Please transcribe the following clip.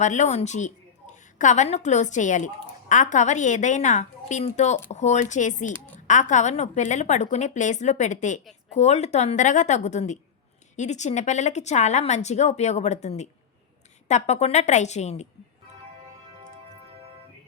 కవర్లో ఉంచి కవర్ను క్లోజ్ చేయాలి. ఆ కవర్ ఏదైనా పిన్తో హోల్డ్ చేసి ఆ కవర్ను పిల్లలు పడుకునే ప్లేస్లో పెడితే కోల్డ్ తొందరగా తగ్గుతుంది. ఇది చిన్నపిల్లలకి చాలా మంచిగా ఉపయోగపడుతుంది. తప్పకుండా ట్రై చేయండి.